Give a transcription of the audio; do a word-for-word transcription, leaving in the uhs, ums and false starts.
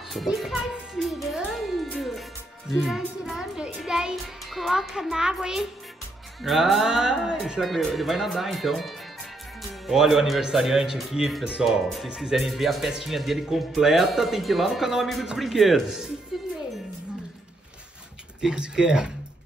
Fica tirando, tirando, tirando, e daí coloca na água e... Ah, será que ele vai nadar então? Olha o aniversariante aqui, pessoal. Se vocês quiserem ver a festinha dele completa, tem que ir lá no canal Amigo dos Brinquedos. Isso mesmo. O que que você quer?